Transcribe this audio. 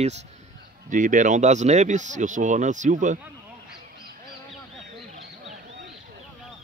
De Ribeirão das Neves, eu sou Ronan Silva.